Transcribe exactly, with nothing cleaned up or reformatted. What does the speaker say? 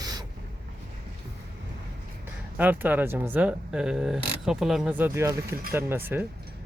Artı aracımıza e, kapıların hıza duyarlı kilitlenmesi.